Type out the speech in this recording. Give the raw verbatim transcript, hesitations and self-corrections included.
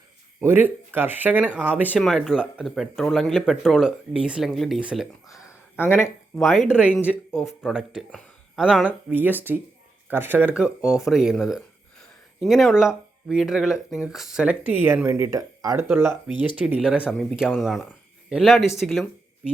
ഒരു കർഷകന് ആവശ്യമായിട്ടുള്ള, അത് പെട്രോളെങ്കിൽ പെട്രോള്, ഡീസലെങ്കിൽ ഡീസൽ, അങ്ങനെ wide range of product, അതാണ് V S T കർഷകർക്ക് ഓഫർ ചെയ്യുന്നത്. ഇങ്ങനെയുള്ള വീഡറുകൾ നിങ്ങൾക്ക് സെലക്ട് ചെയ്യാൻ വേണ്ടിയിട്ട് അടുത്തുള്ള V S T ഡീലറെ സമീപിക്കാവുന്നതാണ്. എല്ലാ ഡിസ്ട്രിക്റ്റിലും.